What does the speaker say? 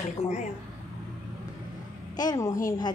لكم. المهم.